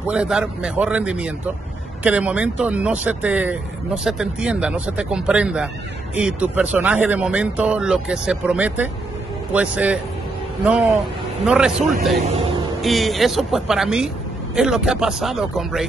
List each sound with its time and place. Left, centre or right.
0.1 s speech: centre